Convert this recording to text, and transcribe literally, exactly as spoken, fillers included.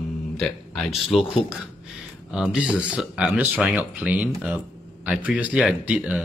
That I slow cook. Um, this is a, I'm just trying out plain. Uh, I previously I did a.